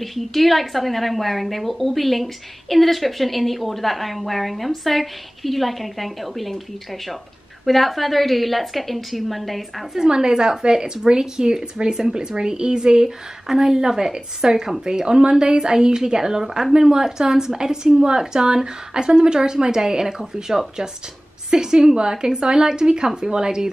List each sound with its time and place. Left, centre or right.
0.0 s a woman's voice: centre
7.6 s a woman's voice: centre
9.9 s a woman's voice: right
18.0 s a woman's voice: right